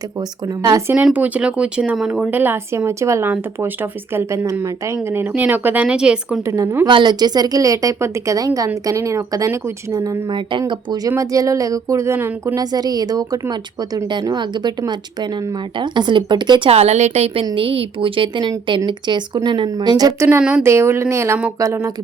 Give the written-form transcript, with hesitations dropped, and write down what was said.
కోసుకున్నాము. లాస్య నేను పూజలో కూర్చుందాం అనుకుంటే లాస్యం వచ్చి వాళ్ళ నాన్నతో పోస్ట్ ఆఫీస్కి వెళ్ళిపోయింది అనమాట. ఇంకా నేను ఒక్కదాన్నే చేసుకుంటున్నాను. వాళ్ళు వచ్చేసరికి లేట్ అయిపోద్ది కదా, ఇంకా అందుకని నేను ఒక్కదాన్నే కూర్చున్నాను అనమాట. ఇంకా పూజ మధ్యలో లేకకూడదు అని అనుకున్నా సరే ఏదో ఒకటి మర్చిపోతుంటాను. అగ్గిపెట్టి మర్చిపోయాను అనమాట. అసలు ఇప్పటికే చాలా లేట్ అయిపోయింది. ఈ పూజ అయితే నేను 10కి చేసుకున్నాను అనమాట. నేను చెప్తున్నాను దేవుళ్ళని ఎలా మొక్కాలో నాకు.